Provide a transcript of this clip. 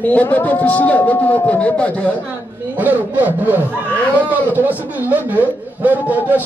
Gbogbo tó fi sílẹ̀ lójú wọn kò ní bàjẹ́. Ọlọ́run gbọ́ àdúrà. Gbogbo àwọn tó wá síbí lónìí lórúkọ Jésù.